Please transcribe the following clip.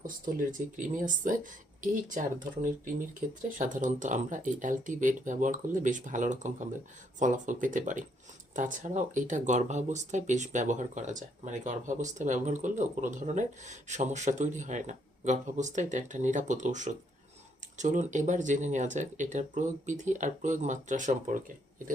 পাকস্থলীর যে কৃমি আছে, এই চার ধরনের কৃমির ক্ষেত্রে সাধারণত আমরা এই অ্যালটিভেট ব্যবহার করলে বেশ ভালো রকমভাবে ফলাফল পেতে পারি। তাছাড়াও এটা গর্ভাবস্থায় বেশ ব্যবহার করা যায়, মানে গর্ভাবস্থায় ব্যবহার করলেও কোনো ধরনের সমস্যা তৈরি হয় না। গর্ভাবস্থায় এটা একটা নিরাপদ ঔষধ। চলুন এবার জেনে নেওয়া যাক এটার প্রয়োগ বিধি আর প্রয়োগ মাত্রা সম্পর্কে। এটা।